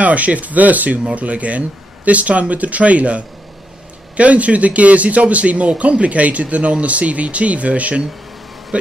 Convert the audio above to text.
PowerShift Versu model again, this time with the trailer. Going through the gears is obviously more complicated than on the CVT version, but